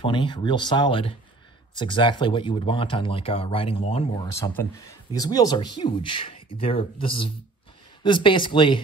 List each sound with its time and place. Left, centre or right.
0.0 s speech: centre